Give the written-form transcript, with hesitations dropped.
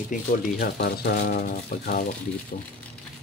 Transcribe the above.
Gamitin ko liha para sa paghawak dito.